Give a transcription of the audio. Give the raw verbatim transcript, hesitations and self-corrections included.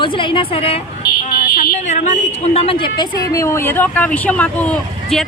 రోజులైనా సరే ఆ, సమ్మె విరమణ ఇచ్చుకుందామని చెప్పేసి మేము ఏదో ఒక విషయం మాకు జీతం.